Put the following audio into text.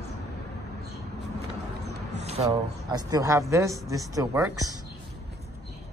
So I still have this. This still works.